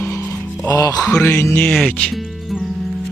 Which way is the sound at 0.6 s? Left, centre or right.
Left.